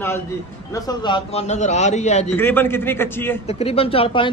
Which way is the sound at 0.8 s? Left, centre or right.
Centre.